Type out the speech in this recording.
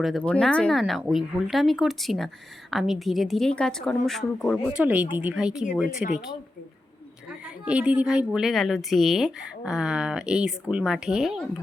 দেবো। না না না, ওই ভুলটা আমি করছি না, আমি ধীরে ধীরেই কাজকর্ম শুরু করব। চলো এই দিদিভাই কি বলছে দেখি। এই দিদিভাই বলে গেল যে এই স্কুল মাঠে।